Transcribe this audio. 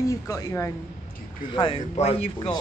You've got your own home, when you've got